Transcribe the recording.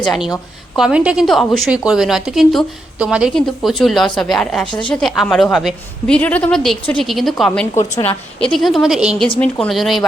জানিও। কমেন্টটা কিন্তু অবশ্যই করবে, নয়তো কিন্তু তোমাদের কিন্তু প্রচুর লস হবে, আর তার সাথে সাথে আমারও হবে। ভিডিওটা তোমরা দেখছো ঠিকই, কিন্তু কমেন্ট করছো না, এতে কিন্তু তোমাদের এঙ্গেজমেন্ট কোনোদিনই।